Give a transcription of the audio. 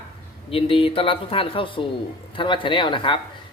ยินดีต้อนรับทุกท่านเข้าสู่ท่านวัฒ Channel นะครับ